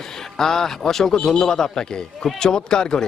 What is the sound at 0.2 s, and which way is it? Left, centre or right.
A man's voice, centre.